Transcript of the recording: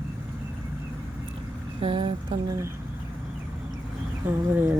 ต้นนั้นนะ อ๋อ บ่ได้